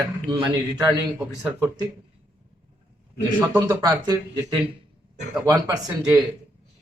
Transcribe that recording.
মানে returning officer কর্তৃক যে স্বতন্ত্র প্রার্থীর যে 1% যে।